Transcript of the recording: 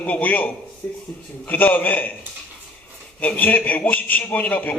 거고요. 62. 그 다음에 선생님 157번이랑.